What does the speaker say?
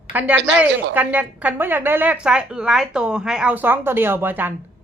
คันอยากได้ คันบ่อยากได้เลขสายหลายตัว ให้เอาสองตัวเดียวบ่อาจารย์